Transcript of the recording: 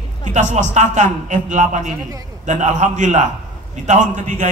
Kita swastakan F8 ini dan alhamdulillah di tahun ketiga.